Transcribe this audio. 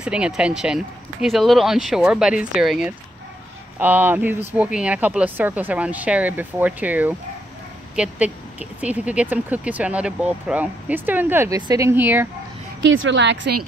Sitting attention. He's a little unsure, but he's doing it. He was walking in a couple of circles around Sherry before to see if he could get some cookies or another ball throw. He's doing good. We're sitting here. He's relaxing.